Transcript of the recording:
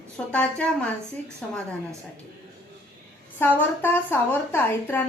स्वतःच्या मानसिक समाधानासाठी. सावरता सावरता इतरांना.